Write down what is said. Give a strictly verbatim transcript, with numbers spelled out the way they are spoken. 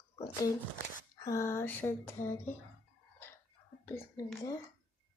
Okay، هشد هذه، بسم الله.